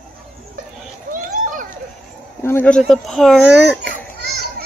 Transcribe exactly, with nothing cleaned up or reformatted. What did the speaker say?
You wanna go to the park?